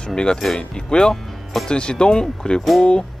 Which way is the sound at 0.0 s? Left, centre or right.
Left.